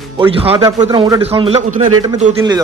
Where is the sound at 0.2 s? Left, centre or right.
Right.